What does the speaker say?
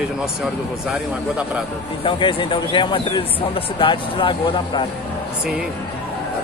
Nossa Senhora do Rosário em Lagoa da Prata. Então quer dizer, então já é uma tradição da cidade de Lagoa da Prata. Sim.